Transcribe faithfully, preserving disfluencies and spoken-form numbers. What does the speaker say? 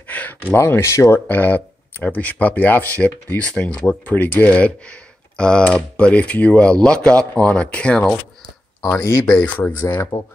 Long and short, uh, every puppy I've shipped, these things work pretty good. Uh, but if you uh, luck up on a kennel on eBay, for example,